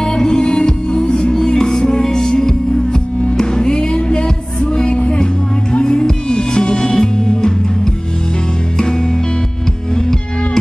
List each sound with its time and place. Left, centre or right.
0.0 s music: left